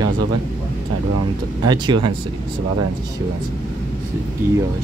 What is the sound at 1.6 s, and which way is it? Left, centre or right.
Speech, centre.